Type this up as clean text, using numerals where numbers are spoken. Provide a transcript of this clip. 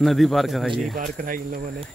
नदी पार कराई है, पार कराई इन लोगों ने।